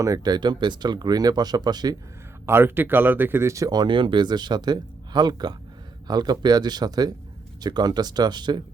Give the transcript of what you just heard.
একটা item pastel গ্রিনের পাশাপাশি আরেকটি কালার দেখে দিচ্ছি অনিয়ন বেজের সাথে হালকা হালকা পেঁয়াজের সাথে যে কন্ট্রাস্টটা আসছে।